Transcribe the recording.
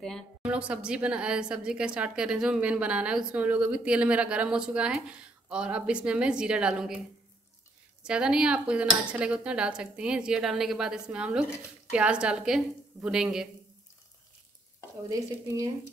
हैं। हम लोग सब्जी का स्टार्ट कर रहे हैं, जो मेन बनाना है उसमें हम लोग अभी तेल मेरा गर्म हो चुका है और अब इसमें मैं जीरा डालूंगी। ज़्यादा नहीं, आपको जितना अच्छा लगे उतना डाल सकते हैं। जीरा डालने के बाद इसमें हम लोग प्याज डाल के भुनेंगे। तो देख सकती हैं।